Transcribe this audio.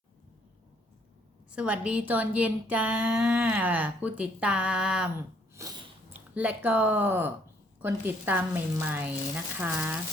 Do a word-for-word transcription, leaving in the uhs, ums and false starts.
สวัสดีตอนเย็นจ้า ผู้ติดตาม และก็คนติดตามใหม่ ๆ นะคะ